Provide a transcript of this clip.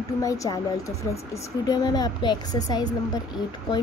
To my channel. तो friends, इस video में मैं आपको एक्सरसाइज नंबर 8.